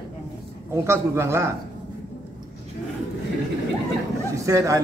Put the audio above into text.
அவங்க காசு கொடுக்குறாங்களா? She said, I